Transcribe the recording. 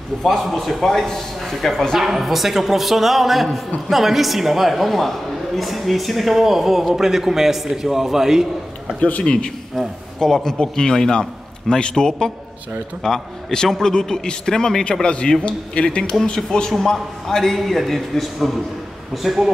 Eu faço, você faz, você quer fazer? Ah, você que é o profissional, né? Não, mas me ensina, vai, vamos lá. Me ensina que eu vou aprender com o mestre aqui, o Alvair. Aqui é o seguinte, coloca um pouquinho aí na estopa. Certo. Tá? Esse é um produto extremamente abrasivo, ele tem como se fosse uma areia dentro desse produto. Você